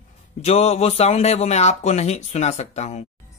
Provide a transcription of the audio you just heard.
जो वो साउंड है वो मैं आपको नहीं सुना सकता हूँ।